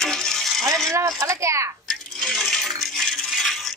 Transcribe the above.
Ala la kala tia.